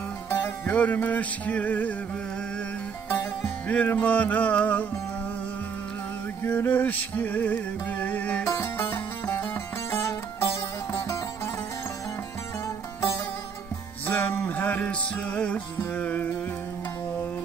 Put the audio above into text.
Görmüş gibi, bir manalı gülüş gibi. Zemheri sözlüm.